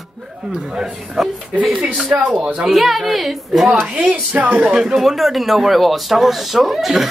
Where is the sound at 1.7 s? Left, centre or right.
Right.